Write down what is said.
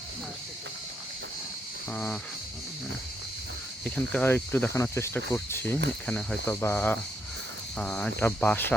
এখানকার একটু দেখানোর চেষ্টা করছি। এখানে হয়তো বা এটা বাসা।